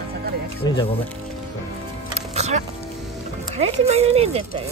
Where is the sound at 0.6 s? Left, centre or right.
Centre.